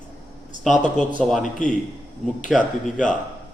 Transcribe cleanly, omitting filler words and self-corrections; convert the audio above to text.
స్నాతకోత్సవానికి ముఖ్య అతిథిగా.